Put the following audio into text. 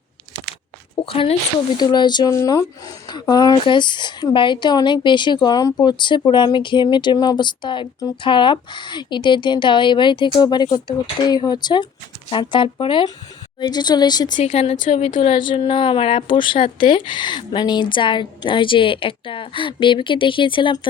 ওখানে ছবি তোলার জন্য। আর গাইস, বাড়িতে অনেক বেশি গরম পড়ছে, পুরো আমি ঘেমে টেমে অবস্থা একদম খারাপ। ঈদের দিন তাও এ বাড়ি থেকে ও বাড়ি করতে করতেই হচ্ছে। আর তারপরে ওই যে চলে এসেছি এখানে ছবি তোলার জন্য আমার আপুর সাথে, মানে যার ওই যে একটা বেবিকে দেখিয়েছিলাম।